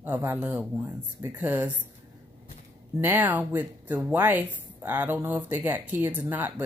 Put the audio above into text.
of our loved ones. Because now with the wife, I don't know if they got kids or not, but